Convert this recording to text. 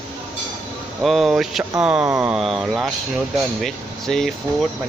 โอ้ชอ large noodle with seafood. มัน